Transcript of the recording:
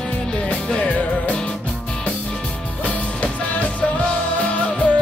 Standing there. I saw her.